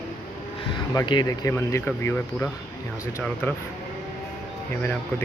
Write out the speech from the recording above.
बाकी ये देखिए मंदिर का व्यू है पूरा यहाँ से चारों तरफ, ये मैंने आपको।